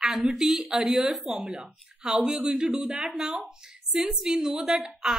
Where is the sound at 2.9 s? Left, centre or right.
Centre.